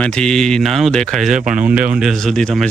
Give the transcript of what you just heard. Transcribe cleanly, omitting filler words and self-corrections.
અહીંથી નાનું દેખાય છે, પણ ઊંડે ઊંડે સુધી તમે.